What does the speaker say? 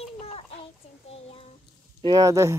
Yeah,